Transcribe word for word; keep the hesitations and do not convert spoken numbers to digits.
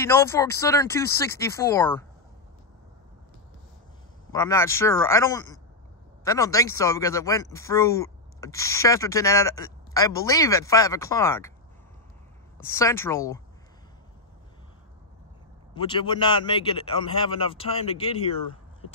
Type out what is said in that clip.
Norfolk Southern two sixty-four. But I'm not sure. I don't, I don't think so, because it went through Chesterton at, I believe, at five o'clock Central, which it would not make it um, have enough time to get here.